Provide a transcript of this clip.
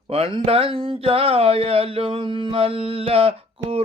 വണ്ടഞ്ചായലും നല്ല.